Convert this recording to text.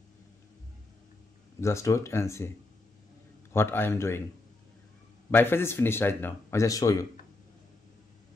Just wait and see what I am doing. Bypass is finished right now. I just show you.